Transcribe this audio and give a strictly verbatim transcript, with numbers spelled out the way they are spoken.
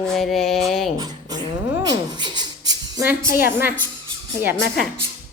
เงยแรงอืม มาขยับมา ขยับมาค่ะ